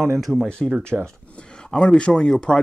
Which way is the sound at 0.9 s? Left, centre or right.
Centre.